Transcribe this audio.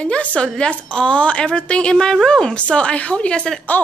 And yeah, so that's all everything in my room. So I hope you guys said, oh,